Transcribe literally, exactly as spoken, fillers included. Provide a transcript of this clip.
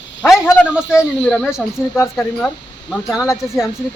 Hi, hello, నమస్తే. నేను మీ Ramesh, Hamsini cars, Karimnagar. మన ఛానల్ వచ్చేసి హంసిని.